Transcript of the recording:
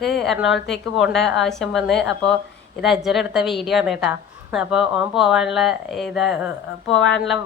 എറണാകുളത്തേക്ക് പോകേണ്ട ആവശ്യം വന്ന്. അപ്പോൾ ഇത് അജ്വലെടുത്ത വീഡിയോ ആണ് കേട്ടോ. അപ്പോൾ ഓൻ പോകാനുള്ള.